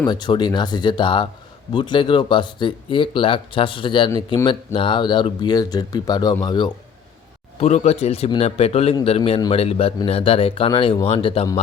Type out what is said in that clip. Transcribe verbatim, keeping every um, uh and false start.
છોડી નાસી જતા બુટલેગરો પાસેથી એક લાખ છાસઠ હજારની કિંમતના દારૂ બિયર ઝડપી પાડવામાં આવ્યો. પૂર્વ કચ્છ એલસીબીના પેટ્રોલિંગ દરમિયાન મળેલી બાતમીના આધારે કાનાણી વાહન જતા.